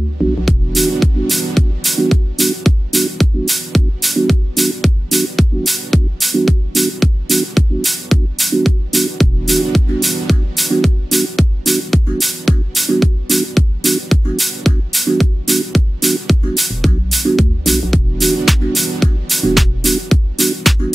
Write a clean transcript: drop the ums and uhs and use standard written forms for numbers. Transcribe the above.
(no speech)